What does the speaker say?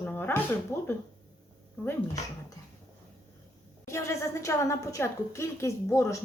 Кожного разу буду вимішувати. Я вже зазначала на початку, кількість борошна.